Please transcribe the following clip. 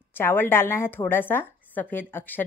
चावल डालना है थोड़ा सा सफ़ेद अक्षर।